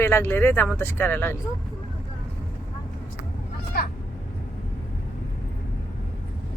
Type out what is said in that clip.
लागले रे, त्यामुळे तशी करायला लागली.